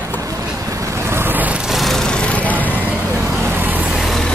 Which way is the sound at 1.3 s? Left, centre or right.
Right.